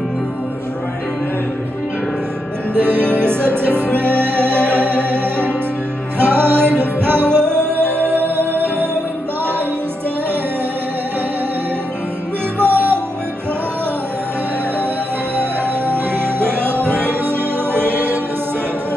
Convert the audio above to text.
That's right, amen. And there's a different kind of power, and by his death we've overcome. We will praise you in the center.